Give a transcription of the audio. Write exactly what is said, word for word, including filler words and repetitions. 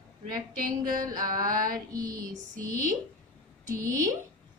Rectangle, R E C T.